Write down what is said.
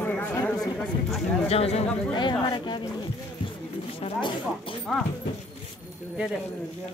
जाओ, जाओ। ए, हमारा क्या भी नहीं है। दे दे।